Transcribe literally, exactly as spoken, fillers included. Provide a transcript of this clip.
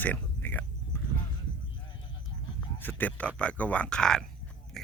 ซนนะครับ step ต่อไปก็วางคาน